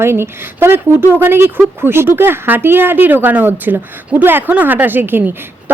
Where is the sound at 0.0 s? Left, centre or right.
Right.